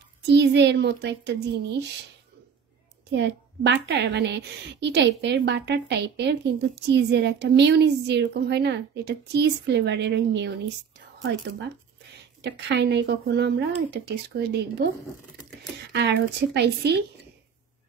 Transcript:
চিজের মতো একটা জিনিস, বাটার মানে ই টাইপের, বাটার টাইপের, কিন্তু চিজের একটা মেয়োনিজ যেরকম হয় না, এটা চিজ ফ্লেভারের ওই মেয়োনিজ হয়তো বা। এটা খাই নাই কখনো আমরা, এটা টেস্ট করে দেখব। আর হচ্ছে পাইছি।